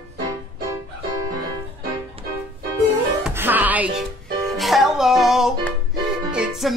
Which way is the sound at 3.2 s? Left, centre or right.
Centre.